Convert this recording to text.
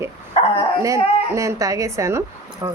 నేను తాగేశాను.